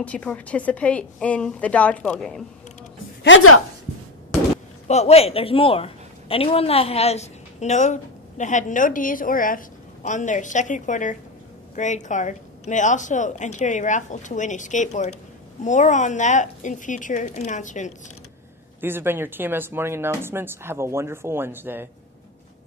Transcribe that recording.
To participate in the dodgeball game. Hands up! But wait, there's more. Anyone that had no D's or F's on their second quarter grade card may also enter a raffle to win a skateboard. More on that in future announcements. These have been your TMS morning announcements. Have a wonderful Wednesday.